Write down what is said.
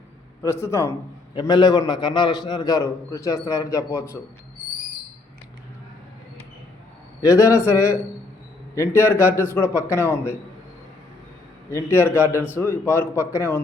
ప్రస్తుతం ఎమ్మెల్యేగా ఉన్న కన్నా లక్ష్మీనారాయణ గారు కృషి చేస్తున్నారని చెప్పవచ్చు. ఏదైనా సరే ఎన్టీఆర్ గార్డెన్స్ కూడా పక్కనే ఉంది. ఎన్టీఆర్ గార్డెన్స్ ఈ పార్కు పక్కనే ఉంది.